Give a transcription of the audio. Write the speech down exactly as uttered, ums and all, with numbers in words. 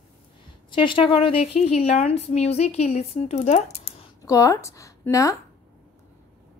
চেষ্টা করো দেখি। He learns music, he listen to the chords, না।